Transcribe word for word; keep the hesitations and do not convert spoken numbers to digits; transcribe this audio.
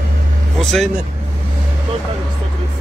Хусейны? Тоже так же сто тридцать.